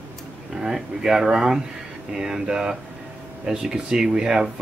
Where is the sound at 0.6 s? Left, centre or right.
Centre.